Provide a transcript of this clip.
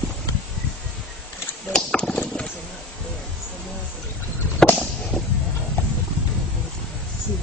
But the windows are not there. Somewhere else.